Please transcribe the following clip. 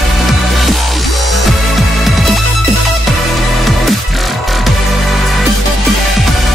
(no speech)